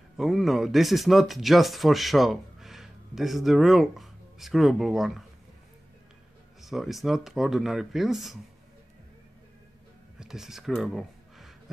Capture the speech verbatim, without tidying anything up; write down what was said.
Oh no, this is not just for show. This is the real screwable one. So it's not ordinary pins. This is screwable.